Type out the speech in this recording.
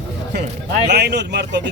લાઈનો જ મારતો.